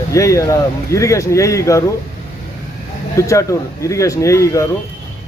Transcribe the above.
Irrigation AE గారు, Pichatur irrigation AE గారు.